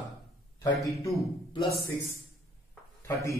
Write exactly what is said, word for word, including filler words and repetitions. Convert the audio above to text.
thirty two plus six thirty.